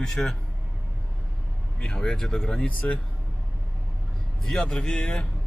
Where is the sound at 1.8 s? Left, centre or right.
Centre.